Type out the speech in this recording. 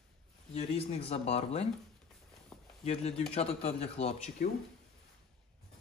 Є різних забарвлень. Є для дівчаток та для хлопчиків.